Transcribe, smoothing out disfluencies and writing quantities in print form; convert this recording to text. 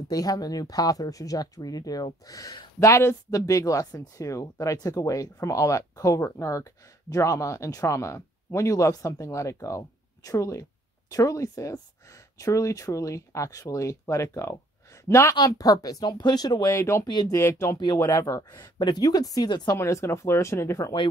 They have a new path or trajectory to do. That is the big lesson, too, that I took away from all that covert narc drama and trauma. When you love something, let it go. Truly. Truly, sis. Truly, truly, actually, let it go. Not on purpose. Don't push it away. Don't be a dick. Don't be a whatever. But if you could see that someone is going to flourish in a different way,